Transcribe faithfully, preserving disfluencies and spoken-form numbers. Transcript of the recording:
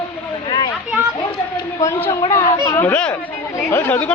కొంచెం కూడా. అదే అదే చదువుకున్నా.